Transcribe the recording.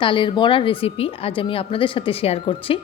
তালের বড়ার রেসিপি আজ আমি আপনাদের সাথে শেয়ার করছি।